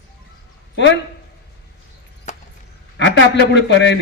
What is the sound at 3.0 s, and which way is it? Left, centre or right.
Speech, left.